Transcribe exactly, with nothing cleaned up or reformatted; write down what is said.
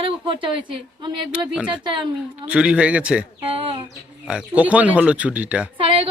খরচা হয়েছে। আমি এগুলো বিচার চাই আমি আমি- চুরি হয়ে গেছে? হ্যাঁ। আর কখন হলো চুরিটা? সাড়ে।